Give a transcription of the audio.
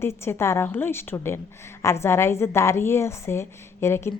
দিচ্ছে তারা হলো স্টুডেন্ট, আর যারা এই যে দাঁড়িয়ে আছে এরা কিন্তু।